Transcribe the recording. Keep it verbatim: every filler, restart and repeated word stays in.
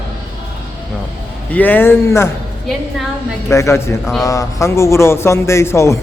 어. 옛날 옛날 매거진. 매거진. 아, 한국어로 Sunday 서울.